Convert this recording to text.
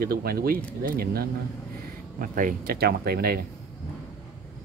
Tôi ngoài quý để nhìn nó mặt tiền, chắc cho mặt tiền bên đây nè.